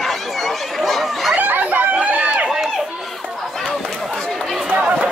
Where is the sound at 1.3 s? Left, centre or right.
Right.